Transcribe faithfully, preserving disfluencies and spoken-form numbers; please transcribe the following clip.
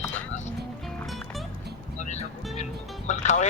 มันเขา